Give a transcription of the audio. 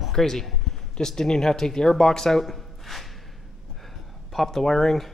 Crazy. Just didn't even have to take the air box out. Pop the wiring.